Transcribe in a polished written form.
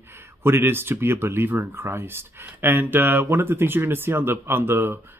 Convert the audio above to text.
what it is to be a believer in Christ. And one of the things you're going to see on the